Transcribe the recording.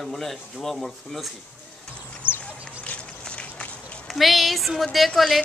મને જોવા મળતું નથી. मैं इस मुद्दे को लेकर।